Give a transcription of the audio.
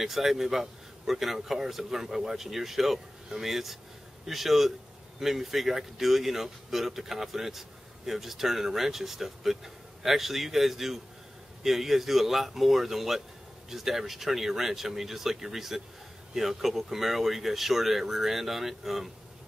Excitement about working on cars I've learned by watching your show. I mean, it's your show made me figure I could do it, you know, build up the confidence, you know, just turning a wrench and stuff. But actually, you guys do, you know, you guys do a lot more than what just average turning your wrench. I mean, just like your recent, you know, Copo Camaro where you guys shorted that rear end on it.